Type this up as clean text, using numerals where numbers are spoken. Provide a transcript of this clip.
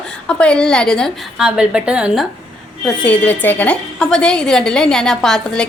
അപ്പോൾ എല്ലാവരും ഒന്ന് ആ ബെൽ ബട്ടൺ ഒന്ന് പ്രസ് ചെയ്ത് വെച്ചേക്കണേ. അപ്പോൾ ദേ ഇത് കണ്ടില്ലേ, ഞാൻ ആ പാത്രത്തിലേക്ക്.